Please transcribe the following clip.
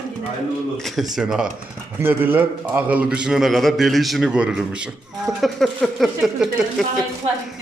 Hayırlı uğurlu olsun. Sen ha, ne derler? Akıllı düşünene kadar deli işini görürmüş. Teşekkür ederim. Bana iltifat.